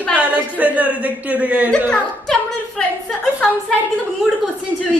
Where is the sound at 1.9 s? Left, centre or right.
Centre.